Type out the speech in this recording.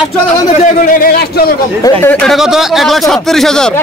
এটা কত? 1,37,000।